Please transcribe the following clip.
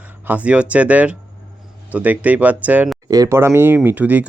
হাসি হচ্ছে এদের, তো দেখতেই পাচ্ছেন। এরপর আমি মিঠুদি।